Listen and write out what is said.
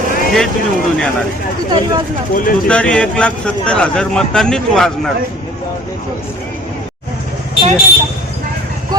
हेच निवडून येणार. तुतारी वाजणार. तुतारी 1,70,000 मतांनीच वाजणार. काय म्हणता?